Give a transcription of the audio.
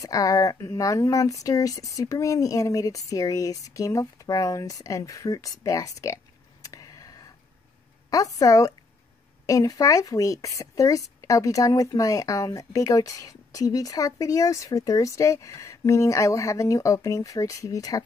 Are Mountain Monsters, Superman the Animated Series, Game of Thrones, and Fruits Basket. Also, in 5 weeks, Thursday, I'll be done with my Big O TV Talk videos for Thursday, meaning I will have a new opening for a TV Talk.